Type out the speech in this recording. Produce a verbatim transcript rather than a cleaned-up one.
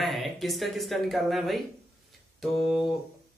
है, किसका किसका निकालना है भाई, तो।